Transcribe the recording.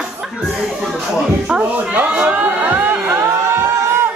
Oh.